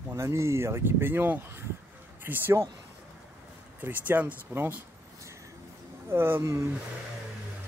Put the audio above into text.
Mon ami arequipéño, Christian, ça se prononce.